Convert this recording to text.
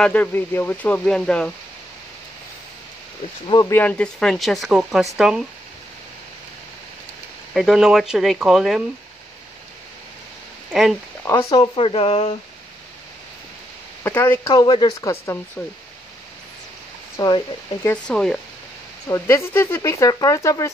Another video which will be on this Francesco custom. I don't know what should I call him. And also for the Metallic Cal Weathers custom. So I guess so, yeah. So this is the Pixar Cars.